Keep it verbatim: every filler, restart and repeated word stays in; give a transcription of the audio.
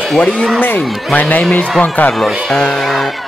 What do you mean? My name is Juan Carlos. Uh,